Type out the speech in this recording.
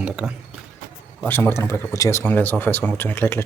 ఇక్కడ వర్షం పడుతున్నప్పుడు ఇక్కడ కుర్చీ వేసుకొని లేదా సోఫా వేసుకొని కూర్చొని ఇట్లా ఇట్లా.